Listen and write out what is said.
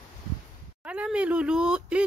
Voilà mes loulous, une